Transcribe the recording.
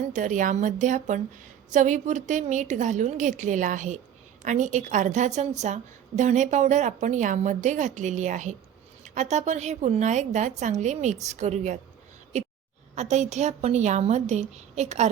नंतर यामध्ये आपण चवीपुरते मीठ घालून घेतलेलं आहे आणि एक अर्धा चमचा धणे पावडर आपण यामध्ये घातलेली आहे. आता आपण हे पुन्हा एकदा चांगले मिक्स करूयात. आता इथे आपण यामध्ये एक